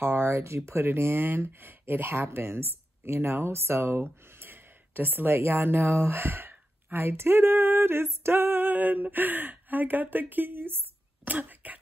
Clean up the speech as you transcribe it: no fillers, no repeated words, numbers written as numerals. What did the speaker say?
Hard you put it in, it happens, you know? So just to let y'all know, I did it. It's done. I got the keys. I got